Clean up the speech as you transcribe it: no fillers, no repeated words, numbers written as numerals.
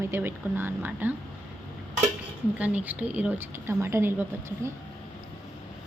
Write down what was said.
అయితే పెట్టుకున్నాను అనమాట. ఇంకా నెక్స్ట్ ఈరోజుకి టమాటా నిల్వ పచ్చడి.